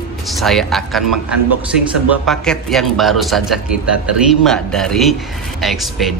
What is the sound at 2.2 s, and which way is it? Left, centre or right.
Speech, centre.